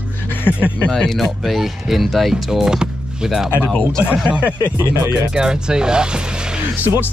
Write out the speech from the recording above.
It may not be in date or without Edible. Mould. I'm not going to guarantee that. So what's